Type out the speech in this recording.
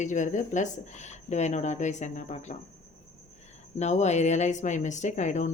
வருது, plus டிவைனோட advice என்ன பார்க்கலாம். Now I realise my mistake. I don't.